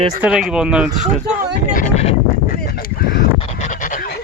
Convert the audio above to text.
Testere gibi onların dişleri. Sonra önüne dur.